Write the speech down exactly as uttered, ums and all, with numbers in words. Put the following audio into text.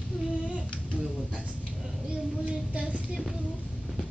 Lo botaste. Lo botaste, pero.